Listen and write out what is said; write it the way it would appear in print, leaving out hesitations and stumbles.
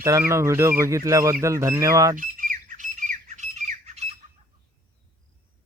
मित्रांनो, व्हिडिओ बघितल्याबद्दल धन्यवाद.